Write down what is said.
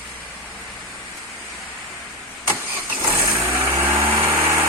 (no speech)